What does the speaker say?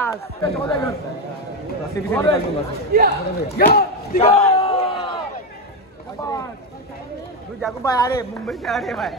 तू जाकू भाई, अरे मुंबई से, अरे भाई.